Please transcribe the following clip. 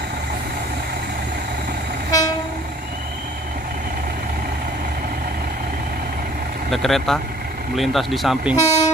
Ada kereta melintas di samping.